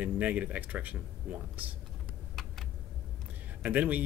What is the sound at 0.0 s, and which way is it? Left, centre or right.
Speech, right.